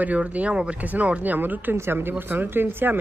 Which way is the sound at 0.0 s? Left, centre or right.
Centre.